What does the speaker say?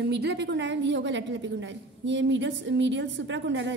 Medial epicondyle, ये होगा lateral epicondyle, ये मीडियल सुप्राकोंडाइलर।